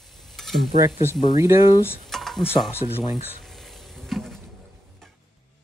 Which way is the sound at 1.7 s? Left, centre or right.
Centre.